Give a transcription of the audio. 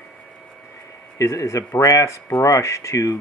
is a brass brush to